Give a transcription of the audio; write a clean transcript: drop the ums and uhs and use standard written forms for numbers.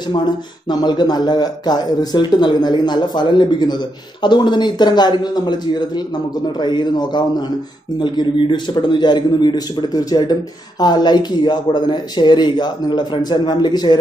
ശേഷമാണ് നമ്മൾക്ക് നല്ല റിസൾട്ട് നൽകുന്നത് അല്ലെങ്കിൽ നല്ല ഫലം ലഭിക്കുന്നത്. അതുകൊണ്ട് തന്നെ ഇത്തരം കാര്യങ്ങൾ നമ്മുടെ ജീവിതത്തിൽ നമുക്കൊന്ന് ട്രൈ ചെയ്ത് നോക്കാവുന്നതാണ്. നിങ്ങൾക്ക് ഈ ഒരു വീഡിയോ ഇഷ്ടപ്പെട്ടെന്ന് വിചാരിക്കുന്നു. വീഡിയോ ഇഷ്ടപ്പെട്ട് തീർച്ചയായിട്ടും ലൈക്ക് ചെയ്യുക, കൂടാതെ തന്നെ ഷെയർ ചെയ്യുക, നിങ്ങളുടെ ഫ്രണ്ട്സ് ആൻഡ് ഫാമിലിക്ക് ഷെയർ.